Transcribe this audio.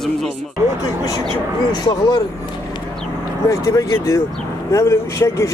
Olmaz. Onu tökmüşük ki, bu uşaqlar məktəbə gedir, nə bilim işə gedir.